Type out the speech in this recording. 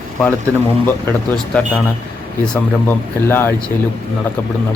പാലത്തിന് മുമ്പ് ഇടതുവശത്തായിട്ടാണ് ഈ സംരംഭം എല്ലാ ആഴ്ചയിലും നടക്കപ്പെടുന്നത്.